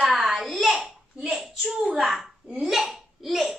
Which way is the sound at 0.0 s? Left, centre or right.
Centre.